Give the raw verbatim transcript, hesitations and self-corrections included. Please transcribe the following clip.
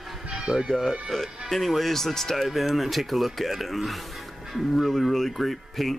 I got. But anyways, let's dive in and take a look at him. Really, really great paint.